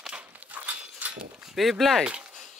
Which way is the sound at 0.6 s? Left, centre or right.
Right.